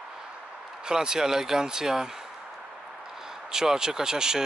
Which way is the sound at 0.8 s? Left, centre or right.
Centre.